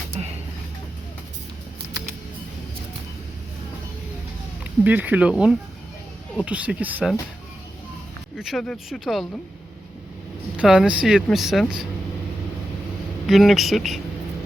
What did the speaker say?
1 kilo un 38 sent. 3 adet süt aldım. Tanesi 70 sent. Günlük süt.